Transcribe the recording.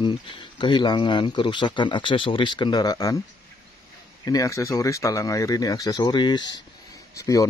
Kehilangan, kerusakan aksesoris kendaraan. Ini aksesoris talang air, ini aksesoris spion.